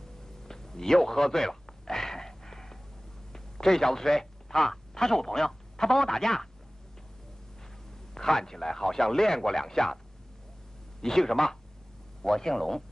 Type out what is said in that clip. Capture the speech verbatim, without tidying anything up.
你又喝醉了。这小子谁？他，他是我朋友，他帮我打架。看起来好像练过两下子。你姓什么？我姓龙。